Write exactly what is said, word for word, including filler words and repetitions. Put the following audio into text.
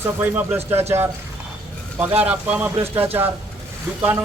સફાઈમાં ભ્રષ્ટાચાર, પગાર આપવામાં ભ્રષ્ટાચાર, દુકાનો.